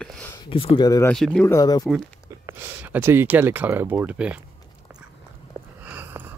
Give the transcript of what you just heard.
किसको कह रहे? राशिद नहीं उठा रहा फोन। अच्छा ये क्या लिखा हुआ है बोर्ड पे?